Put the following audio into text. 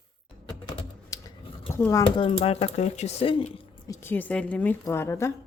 Kullandığım bardak ölçüsü 250 ml bu arada.